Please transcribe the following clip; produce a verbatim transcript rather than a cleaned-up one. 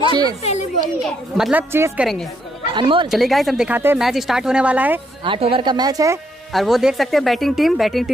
Chess मतलब chess करेंगे। अनमोल चलिए गाइस हम दिखाते हैं, मैच स्टार्ट होने वाला है। आठ ओवर का मैच है और वो देख सकते हैं batting team, batting team.